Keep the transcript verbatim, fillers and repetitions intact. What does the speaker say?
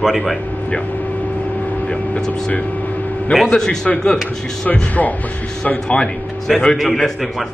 Body weight. Yeah. Yeah, that's absurd. No That's- wonder she's so good, because she's so strong, but she's so tiny. So her That's me lifting gymnastics one.